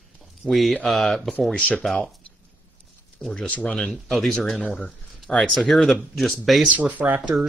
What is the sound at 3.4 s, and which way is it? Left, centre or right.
Speech, left.